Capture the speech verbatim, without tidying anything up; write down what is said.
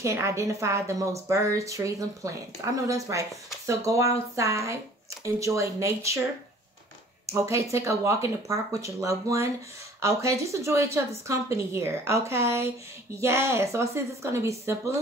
Can identify the most birds, trees, and plants. I know that's right. So go outside, enjoy nature. Okay, take a walk in the park with your loved one. Okay, just enjoy each other's company here. Okay, yeah. So I see this is gonna be simple.